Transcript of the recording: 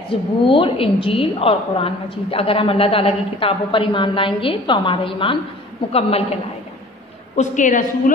ज़बूर, इंजील और कुरान मजीद। अगर हम अल्लाह ताला की किताबों पर ईमान लाएंगे तो हमारा ईमान मुकम्मल कहलाएगा। उसके रसूलों।